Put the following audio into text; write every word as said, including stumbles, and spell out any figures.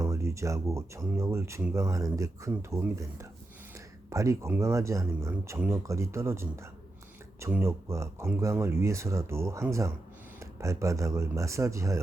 유지하고 정력을 증강하는 데 큰 도움이 된다. 발이 건강하지 않으면 정력까지 떨어진다. 정력과 건강을 위해서라도 항상 발바닥을 마사지하여.